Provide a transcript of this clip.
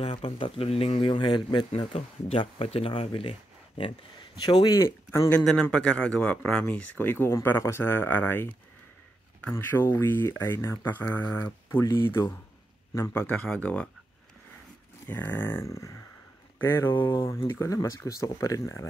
Wala pang 3 linggo yung helmet na to. Jackpot yung nakabili. Yan. Shoei, ang ganda ng pagkakagawa, promise. Kung ikukumpara ko sa Arai, ang Shoei ay napaka-pulido ng pagkakagawa. Yan. Pero, hindi ko alam, mas gusto ko pa rin Arai.